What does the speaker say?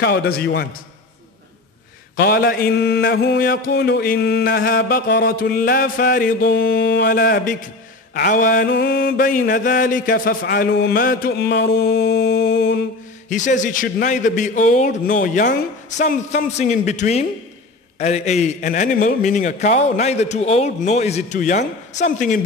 Cow does he want? قال إنه يقول إنها بقرة لا فارض ولا بكر عوان بين ذلك فافعلوا ما تؤمرون. He says it should neither be old nor young, something in between. An animal, meaning a cow, neither too old nor is it too young, something in